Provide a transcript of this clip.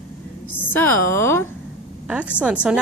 So, Excellent. So now.